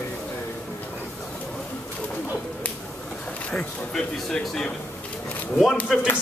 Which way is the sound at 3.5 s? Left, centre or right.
Centre.